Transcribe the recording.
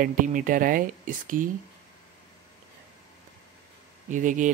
Centimetre है इसकी। ये देखिए।